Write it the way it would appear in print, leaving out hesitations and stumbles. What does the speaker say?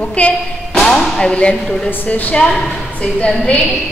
Okay, now I will end today's session. Sit and read.